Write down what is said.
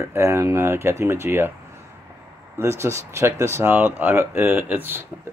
And Kathy Mejia. Let's just check this out. It's